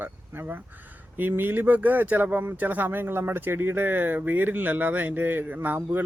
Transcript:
അപ്പം ഈ മീലിബഗ് ചിലപ്പം ചില സമയങ്ങളിൽ നമ്മുടെ ചെടിയുടെ വേരിലല്ലാതെ അതിന്റെ നാമ്പുകൾ.